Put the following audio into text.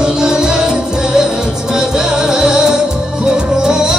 Etmeden.